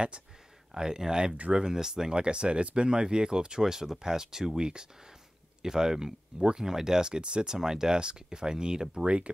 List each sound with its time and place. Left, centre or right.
0.7 s speech: right
8.9 s speech: right